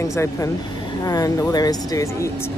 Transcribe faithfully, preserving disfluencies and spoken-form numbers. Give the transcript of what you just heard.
Things open and all there is to do is eat.